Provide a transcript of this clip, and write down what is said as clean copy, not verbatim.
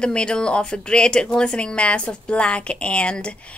The middle of a great glistening mass of black and